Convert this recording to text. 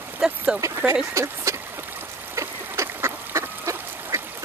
That's so precious.